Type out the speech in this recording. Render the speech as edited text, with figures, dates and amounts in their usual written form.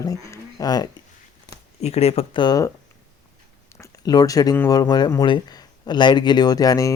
नाही. इकडे फक्त लोड शेडिंगमुळे लाईट गेली होती आणि.